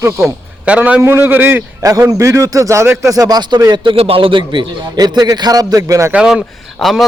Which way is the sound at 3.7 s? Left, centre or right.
Right.